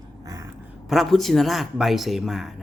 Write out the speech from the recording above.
พระพุทธชินราชใบเสมา